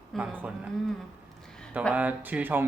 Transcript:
บางคนนะ แต่ว่าชื่อช่อง